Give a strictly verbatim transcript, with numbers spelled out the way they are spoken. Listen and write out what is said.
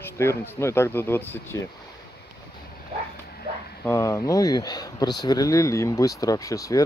четырнадцать, ну и так до двадцати. А, ну и просверлили, им быстро вообще сверлили.